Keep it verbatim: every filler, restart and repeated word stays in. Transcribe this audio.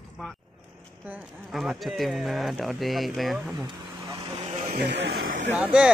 Matchote muna da ode baya hamo.